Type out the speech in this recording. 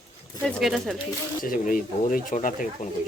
Let's get a selfie. সেগুলো এই ভোর এই 6টা থেকে ফোন করছি।